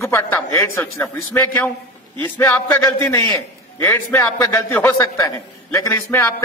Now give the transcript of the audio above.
సిగ్గుపడతాం AIDS వచ్చినప్పుడు. इसमें क्यों? इसमें आपका गलती नहीं है। एड्स में आपका गलती हो सकता है, लेकिन इसमें आपका।